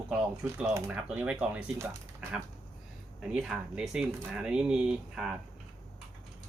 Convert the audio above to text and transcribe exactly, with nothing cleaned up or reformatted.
กรองชุดกรองนะครับ ตัวนี้ไว้กรองเรซินกลับนะครับ อันนี้ถาดเรซินนะฮะอันนี้มีถาด